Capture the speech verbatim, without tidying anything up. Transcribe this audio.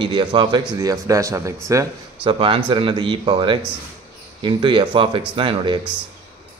இது F of X, இது f dash of x. So அப்போ ஆன்சர் என்னது? E power x into f of x தான் என்னோட எக்ஸ்.